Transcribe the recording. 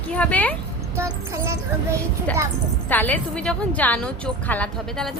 কি হবে? তাহলে তুমি যখন জানো চোখ খালাত হবে, তাহলে।